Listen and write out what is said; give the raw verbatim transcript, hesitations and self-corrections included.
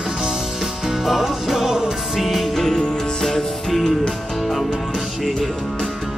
All your fears I feel I wanna share.